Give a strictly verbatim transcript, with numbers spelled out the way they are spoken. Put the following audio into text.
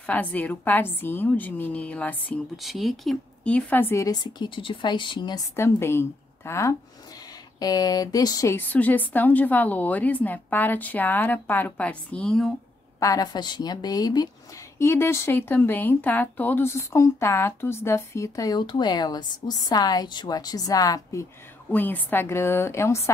Fazer o parzinho de mini lacinho boutique e fazer esse kit de faixinhas também, tá? É, deixei sugestão de valores, né, para a tiara, para o parzinho, para a faixinha baby. E deixei também, tá, todos os contatos da fita Eu Tu Elas, o site, o WhatsApp, o Instagram, é um site.